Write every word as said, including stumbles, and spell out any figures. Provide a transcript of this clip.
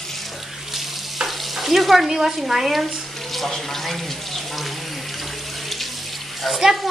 Can you record me washing my hands? Wash my hands. Wash my hands. Step one.